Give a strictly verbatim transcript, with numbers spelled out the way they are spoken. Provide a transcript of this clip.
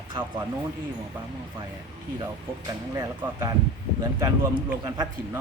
คราวก่อนโน้นที่หมอปลาหม้อไฟอะที่เราพบกันครั้งแรกแล้วก็การเหมือนการรวมรวมกันพัดถิ่นเนาะ